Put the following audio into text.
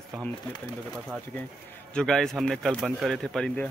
तो हम अपने परिंदों के पास आ चुके हैं। जो गाइस हमने कल बंद करे थे परिंदे।